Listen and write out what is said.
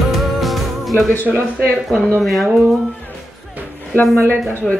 Lo que suelo hacer cuando me hago las maletas, sobre